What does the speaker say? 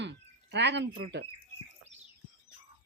Dragon fruit.